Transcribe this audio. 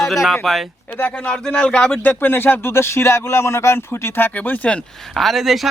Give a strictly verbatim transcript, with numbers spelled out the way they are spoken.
যদি না পায়। এ দেখেন অরিজিনাল গাভীর দেখবেন এসব দুধের শিরাগুলা মনে করেন ফুটি থাকে, বুঝছেন? আর এই যে।